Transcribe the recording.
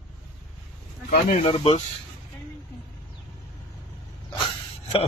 का नाही येणार बस?